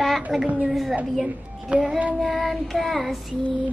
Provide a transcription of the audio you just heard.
Lagunya Nissa Sabyan. Dengan kasih.